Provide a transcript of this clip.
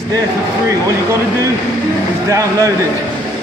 It's there for free. All you gotta do is download it.